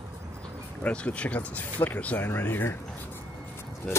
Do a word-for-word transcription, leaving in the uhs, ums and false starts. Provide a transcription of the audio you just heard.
All right, let's go check out this flicker sign right here. The